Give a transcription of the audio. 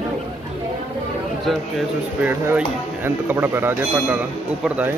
जब पेड़ है भाई, एंड तो कपड़ा पहरा दिया धागा का ऊपर था।